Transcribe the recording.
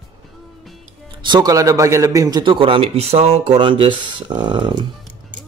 So kalau ada bahagian lebih macam tu, korang ambil pisau, korang just